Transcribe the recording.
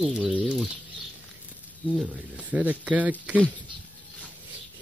Jongen, jongen. Nou, even verder kijken.